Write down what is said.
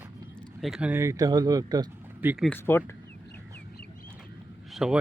এখানে এটা হলো একটা পিকনিক স্পট। সবাই।